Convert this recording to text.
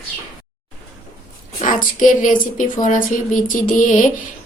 আজকের রেসিপি ফরাসি বিচি দিয়ে।